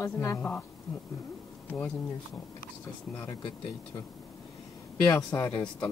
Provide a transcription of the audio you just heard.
Wasn't my fault. It wasn't your fault. It's just not a good day to be outside and stuff.